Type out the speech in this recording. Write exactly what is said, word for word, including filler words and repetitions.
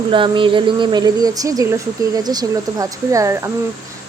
আমি রেলিংয়ে মেলে দিয়েছি, যেগুলো শুকিয়ে গেছে সেগুলো তো ভাঁজ করি। আর আমি।